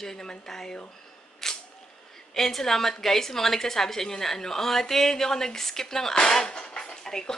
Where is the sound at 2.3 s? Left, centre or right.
Centre.